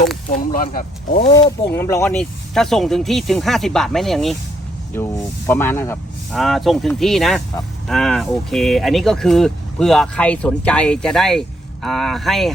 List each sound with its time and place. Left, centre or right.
0.3 s speech: left
1.3 s speech: centre